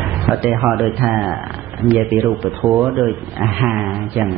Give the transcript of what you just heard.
ឧទាហរណ៍ដូចថានិយាយពីរូបធម៌ដូចអាហារអញ្ចឹង។